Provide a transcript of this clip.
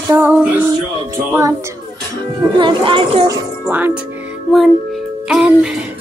Don't Nice job, Tom. Want. I just want one M.